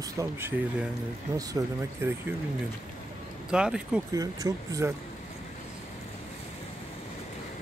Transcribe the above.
Bir şehir yani. Nasıl söylemek gerekiyor bilmiyorum. Tarih kokuyor. Çok güzel.